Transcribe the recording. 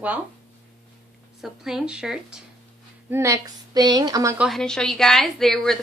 Well. So plain shirt. Next thing I'm gonna go ahead and show you guys, they were the